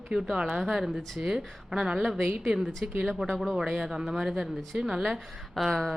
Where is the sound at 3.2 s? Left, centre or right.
Centre.